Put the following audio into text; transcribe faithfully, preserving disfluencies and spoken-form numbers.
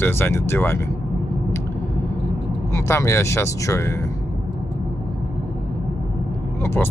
Я занят делами. Ну, там я сейчас что, ну, просто.